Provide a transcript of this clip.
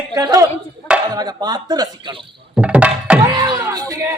கேட்கணும், அதை நாங்க பார்த்து ரசிக்கணும். ஒரே ஒரு வார்த்தைங்க.